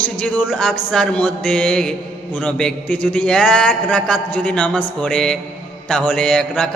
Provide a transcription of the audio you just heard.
মসজিদুল আকসার মধ্যে কোনো ব্যক্তি যদি এক রাকাত যদি নামাজ পড়ে, তাহলে এক রাকাত।